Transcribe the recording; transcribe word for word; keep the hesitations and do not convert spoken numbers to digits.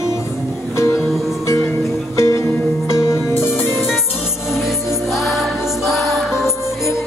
São sorrisos largos, largos.